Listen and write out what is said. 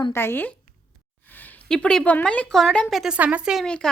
ఉంటాయి. ఇప్పుడు ఈ బొమ్మల్ని కొనడం పెద్ద సమస్య ఏమీ కాదు.